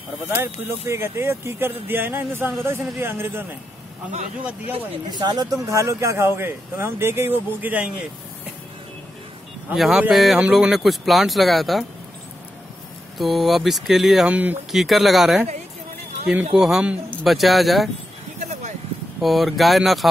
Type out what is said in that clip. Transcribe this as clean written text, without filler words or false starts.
और पता है कुछ लोग तो ये कहते हैं कीकर दिया है ना हिंदुस्तान को, तो इसने दिया अंग्रेजों ने, अंग्रेजों का दिया हुआ है। सालो तुम खा लो क्या खाओगे, तो हम दे के ही वो भूखे जाएंगे। यहाँ पे हम लोगों ने कुछ प्लांट्स लगाया था, तो अब इसके लिए हम कीकर लगा रहे हैं कि इनको हम बचाया जाए और गाय ना खा।